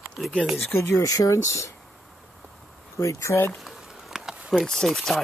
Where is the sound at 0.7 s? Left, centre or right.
Left.